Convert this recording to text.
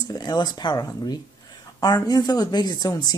And less power hungry. ARM, even though it makes its own